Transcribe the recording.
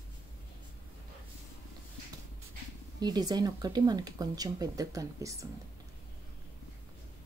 ఈ డిజైన్ ఒక్కటి మనకి కొంచెం పెద్దగా కనిపిస్తుంది.